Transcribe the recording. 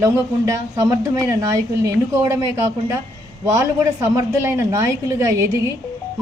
లొంగకుండా సమర్థమైన నాయకుల్ని ఎన్నుకోవడమే కాకుండా వాళ్ళు కూడా సమర్థులైన నాయకులుగా ఎదిగి.